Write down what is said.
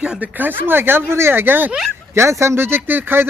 Geldi. Kaçma, gel buraya gel. Gel sen böcekleri kaydır.